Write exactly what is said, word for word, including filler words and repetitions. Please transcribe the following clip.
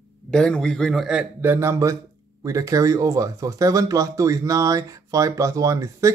Then we're going to add the numbers with the carryover. So seven plus two is nine, five plus one is six.